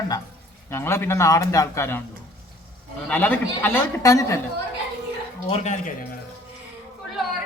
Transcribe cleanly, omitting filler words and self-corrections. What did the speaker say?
ഞങ്ങളെ പിന്നെ നാടന്റെ ആൾക്കാരാണല്ലോ. അല്ലാതെ കിട്ടാഞ്ഞിട്ടല്ല, ഓർഗാനിക്കാ ഞങ്ങള്. ഫുൾ.